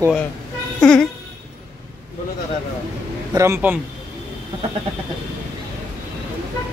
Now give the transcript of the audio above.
रमपम।